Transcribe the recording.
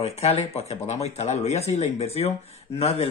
Escale, pues que podamos instalarlo. Y así la inversión no es del